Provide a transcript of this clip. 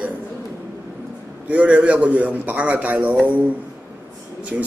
屌你都有個樣板啊，大佬！全。